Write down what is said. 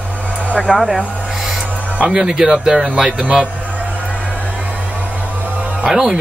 I got him. I'm gonna get up there and light them up. I don't even